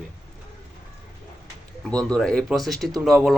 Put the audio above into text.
বন্ধুরা, এই প্রসেসটি তোমরা অবলম্বন।